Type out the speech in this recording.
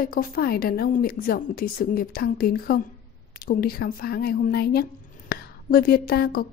Vậy có phải đàn ông miệng rộng thì sự nghiệp thăng tiến không? Cùng đi khám phá ngày hôm nay nhé. Người Việt ta có.